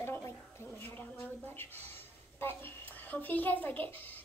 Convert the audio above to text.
I don't like putting my hair down really much. But hopefully you guys like it.